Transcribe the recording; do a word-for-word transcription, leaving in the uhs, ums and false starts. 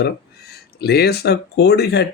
லேசாக கோடு.